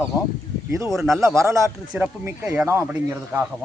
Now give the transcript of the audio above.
இது ஒரு நல்ல வரலாற்று சிறப்புமிக்க இடம் அப்படிங்கிறதுக்காகவும்.